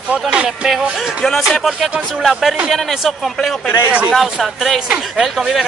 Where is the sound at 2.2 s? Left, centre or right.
Centre.